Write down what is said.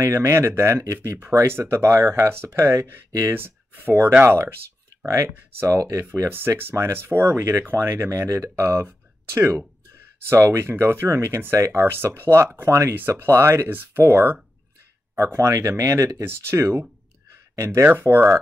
Demanded then, if the price that the buyer has to pay is $4, right? So if we have 6 minus 4, we get a quantity demanded of 2. So we can go through and we can say our quantity supplied is 4, our quantity demanded is 2, and therefore our